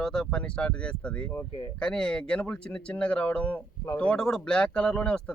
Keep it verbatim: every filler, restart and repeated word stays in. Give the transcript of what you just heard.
తర్వాత పని స్టార్ట్ చేస్తది. ఓకే. కానీ గెనుపులు చిన్న చిన్నగా రావడం, తోట కూడా బ్లాక్ కలర్ లోనే వస్తది.